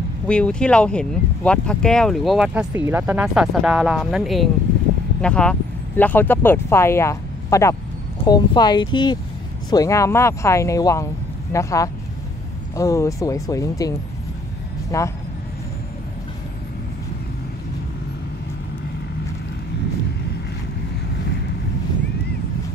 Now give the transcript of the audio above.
วิวที่เราเห็นวัดพระแก้วหรือว่าวัดพระศรีรัตนศาสดารามนั่นเอง นะคะแล้วเขาจะเปิดไฟอ่ะประดับโคมไฟที่สวยงามมากภายในวังนะคะ สวยสวยจริงๆนะ